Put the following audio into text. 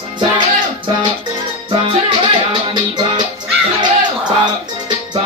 Bop, bop, bop, bop, bop, bop.